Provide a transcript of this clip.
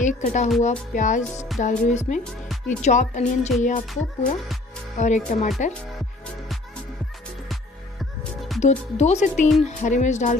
एक कटा हुआ प्याज डाल रही हूँ इसमें। ये चॉप्ड अनियन चाहिए आपको पूरा, और एक टमाटर, दो से 3 हरी मिर्च डाल।